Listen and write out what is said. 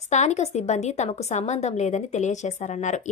స్థానిక సిబ్బంది తమకు సంబంధం లేదని తెలియజేశారన్నారు.